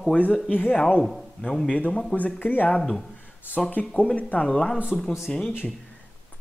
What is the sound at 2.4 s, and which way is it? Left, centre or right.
Speech, left.